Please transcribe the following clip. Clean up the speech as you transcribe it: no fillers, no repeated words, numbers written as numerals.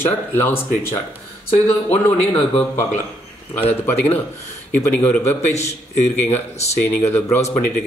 Long screenshot. So இது ஒன்று ஒன்றே நான் இப்போ பார்க்கலாம். அதாவது பார்த்தீங்கன்னா இப்போ நீங்கள் ஒரு வெப்பேஜ் இருக்கீங்க, சரி நீங்கள் அதை ப்ரௌஸ் பண்ணிட்டு.